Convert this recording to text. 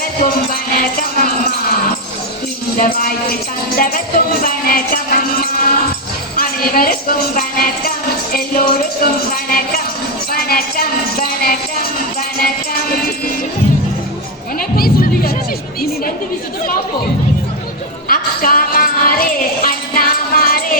வணக்கம் அம்மா. இந்த வாய்ப்பை தந்தவர்க்கும் வணக்கம் அம்மா. அனைவருக்கும் வணக்கம், எல்லோருக்கும் வணக்கம், வணக்கம், வணக்கம், வணக்கம். வணக்கம் சொல்லியாச்சு. இனி நந்தி வீசத்தை பார்ப்போம். அக்கா மாரே, அண்ணா மாரே.